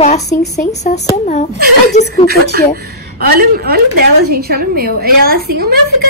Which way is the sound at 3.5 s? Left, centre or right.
Right.